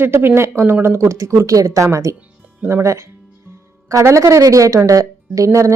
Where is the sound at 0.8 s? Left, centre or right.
Right.